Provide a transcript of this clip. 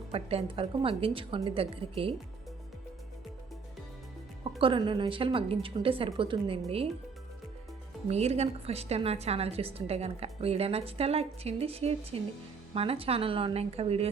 పట్టేంత వరకు మగ్గించుకోండి దగ్గరికి. ఒక్క 2 నిమిషాలు మగ్గించుకుంటే సరిపోతుందండి. మీరు కనుక ఫస్ట్ టైం నా ఛానల్ చూస్తుంటే కనుక వీడియో నచ్చితే లైక్ చేయండి, షేర్ చేయండి. మన ఛానల్లో ఉన్న ఇంకా వీడియోస్.